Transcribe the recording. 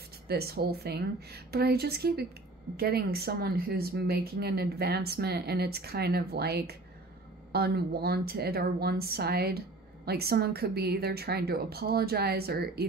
This whole thing. But I just keep getting someone who's making an advancement and it's kind of like unwanted or one side. Like someone could be either trying to apologize or